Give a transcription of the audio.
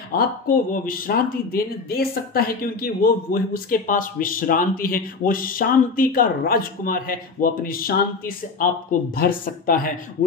आपको वो विश्रांति दे सकता है, क्योंकि वो उसके पास विश्रांति है। वो शांति का राजकुमार है, वो अपनी शांति से आपको भर सकता है।